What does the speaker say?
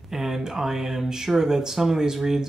And I am sure that some of these reeds